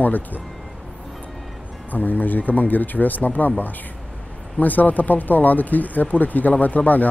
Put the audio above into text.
Olha aqui, ó. Ah, não, imaginei que a mangueira estivesse lá para baixo. Mas se ela tá para o outro lado aqui, é por aqui que ela vai trabalhar.